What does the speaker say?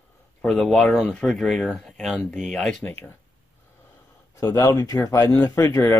for the water on the refrigerator and the ice maker. So that'll be purified in the refrigerator.